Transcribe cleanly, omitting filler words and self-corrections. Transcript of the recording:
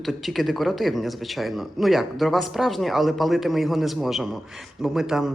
Тут тільки декоративні, звичайно. Ну як, дрова справжні, але палити ми його не зможемо, бо ми там.